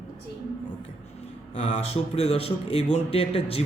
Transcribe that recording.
জি। ওকে। সুপ্রিয় দর্শক, এই বোনটি একটা জীবন।